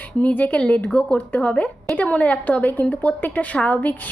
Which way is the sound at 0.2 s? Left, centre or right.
Left.